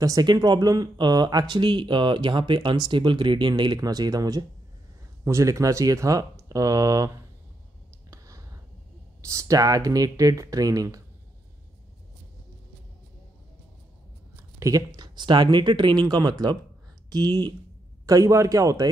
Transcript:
The second problem actually यहाँ पे unstable gradient नहीं लिखना चाहिए था मुझे लिखना चाहिए था स्टैग्नेटेड ट्रेनिंग। ठीक है, स्टैग्नेटेड ट्रेनिंग का मतलब कि कई बार क्या होता है।